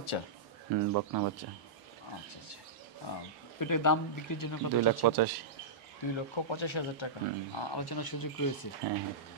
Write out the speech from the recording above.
আচ্ছা। বকনা বাচ্চা। আচ্ছা আচ্ছা, এটার দাম বিক্রির জন্য কত? 2,85,000। 2,85,000 টাকা। আলোচনার সুযোগ রয়েছে। হ্যাঁ হ্যাঁ।